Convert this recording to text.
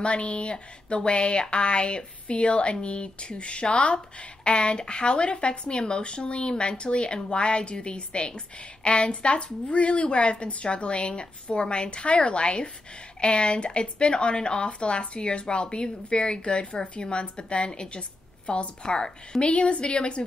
Money, the way I feel a need to shop, and how it affects me emotionally, mentally, and why I do these things. And that's really where I've been struggling for my entire life. And it's been on and off the last few years where I'll be very good for a few months, but then it just falls apart. Making this video makes me